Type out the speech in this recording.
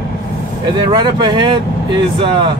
And then right up ahead is